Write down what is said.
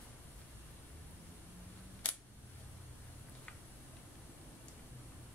(no speech)